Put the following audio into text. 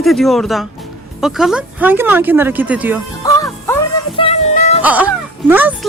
Ediyor orada. Bakalım hangi manken hareket ediyor? Aa, orada bir tane Aa, Nazlı.